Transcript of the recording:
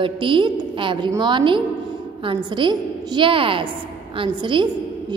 Teeth every morning? Answer is yes. Answer is.